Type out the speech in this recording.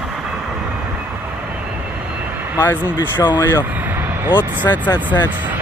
Mais um bichão aí, ó. Outro 777.